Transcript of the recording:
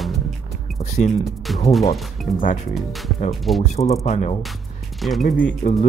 I've seen a whole lot in batteries, but with solar panels, yeah, maybe a little.